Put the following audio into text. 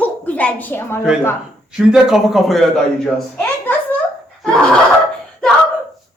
Çok güzel bir şey ama Şöyle. Şimdi de kafa kafaya dayayacağız. Evet, nasıl? Daha.